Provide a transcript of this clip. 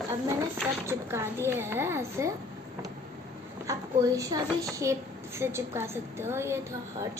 अब मैंने सब चिपका दिया है ऐसे। आप कोई सा भी शेप से चिपका सकते हो। ये थोड़ा हार्ट।